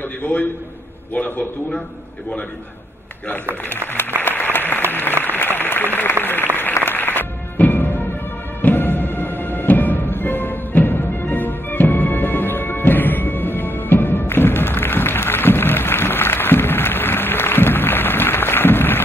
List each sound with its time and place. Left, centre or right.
0.2 s a man's voice: left
4.2 s applause: left
5.2 s a sound: left
6.5 s music: left